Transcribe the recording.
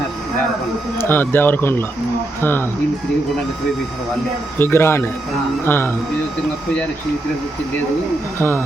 దేవరకొండలో. వీళ్ళు తిరిగి కూడా నెత్తిపోయి వాళ్ళే. విగ్రహాన్ని. విధంగా పూజారి విగ్రహం లేదు.